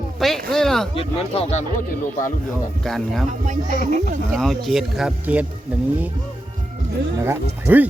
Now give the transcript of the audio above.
เป๊ะเลยเหรอ 7เหมือนเท่ากันโอ้7 โลปลารุ่นเดียวกัน กันครับ เอา7ครับ7แบบนี้นะครับเฮ้ย